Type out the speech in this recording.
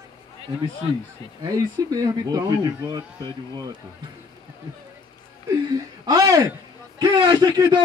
MC, é isso mesmo, então. Vou pedir voto, pede voto. Aê! Quem acha que deu